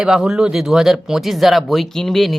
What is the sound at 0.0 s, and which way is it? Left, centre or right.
Speech, centre.